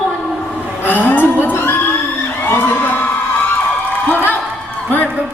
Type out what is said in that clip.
ถือว่าทำได้ดี ขอเสียงกัน พอแล้ว ไม่